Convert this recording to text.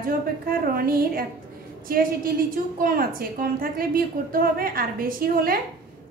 অপেক্ষা রনির 86টি লিচু কম আছে, কম থাকলে বিয়োগ করতে হবে, আর বেশি হলে